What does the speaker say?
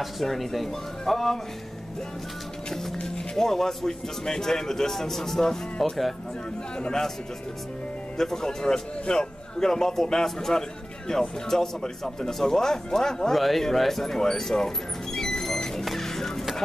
Or anything? More or less, we just maintain the distance and stuff. Okay. I mean, and the masks are just, it's difficult for us. You know, we got a muffled mask. We're trying to, you know, tell somebody something. It's like, what? What? What? Right. Anyway, so.